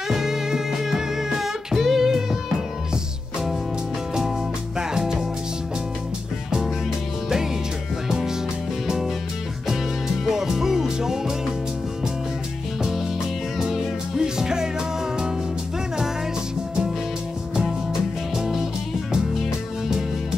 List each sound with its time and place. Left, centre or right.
0.1 s music: centre
4.7 s music: centre
8.1 s music: centre
10.2 s music: centre
13.6 s music: centre
18.3 s music: centre